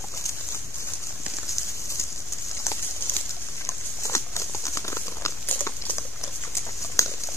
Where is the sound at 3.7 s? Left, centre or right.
Left.